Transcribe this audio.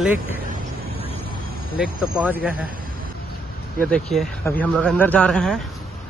Lake तो पहुंच गए हैं। ये देखिए अभी हम लोग अंदर जा रहे हैं।